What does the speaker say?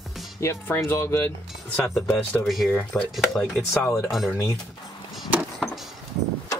Yep, frame's all good. It's not the best over here, but it's like, it's solid underneath.